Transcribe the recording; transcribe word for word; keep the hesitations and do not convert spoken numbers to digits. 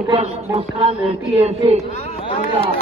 मुस्कान रहती है ऐसे उनका।